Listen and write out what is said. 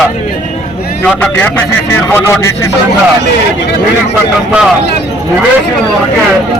ಇವತ್ತು ಕೆಪಿಸಿಸಿ ಇರ್ಬೋದು, ಡಿಸಿಸಿ ನೀಡಿರ್ತಕ್ಕಂಥ ನಿವೇಶನದೊಳಗೆ.